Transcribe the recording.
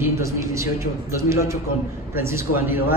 2018, 2008 con Francisco Bandido.